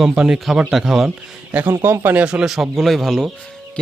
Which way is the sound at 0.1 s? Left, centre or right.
Centre.